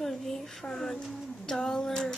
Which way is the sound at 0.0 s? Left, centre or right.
Centre.